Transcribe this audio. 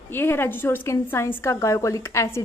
ये है रेजुसोर skin science का गायोकोलिक एसिड।